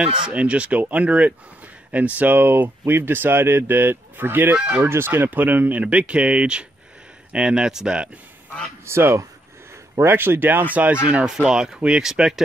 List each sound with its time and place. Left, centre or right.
0.0 s speech: centre
4.8 s speech: right; by 8.1 s centre
8.8 s speech: right; by 12.4 s centre